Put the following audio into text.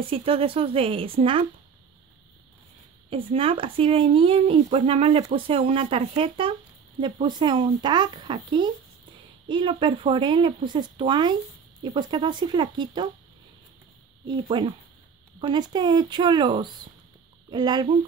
De esos de Snap. Snap, así venían y pues nada más le puse una tarjeta, le puse un tag aquí y lo perforé, le puse twine y pues quedó así flaquito. Y bueno, con este he hecho el álbum.